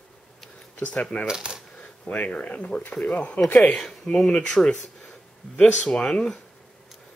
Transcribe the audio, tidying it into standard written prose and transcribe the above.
Just happen to have it laying around. Worked pretty well. Okay, moment of truth. This one.